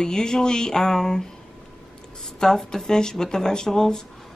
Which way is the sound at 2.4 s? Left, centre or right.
Centre.